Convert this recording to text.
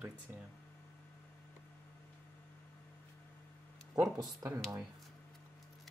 Покрытие. Корпус стальной.